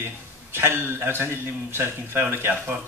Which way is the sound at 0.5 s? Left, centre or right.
Right.